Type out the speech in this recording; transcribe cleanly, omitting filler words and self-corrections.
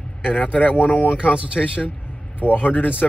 And after that one-on-one consultation, for $170.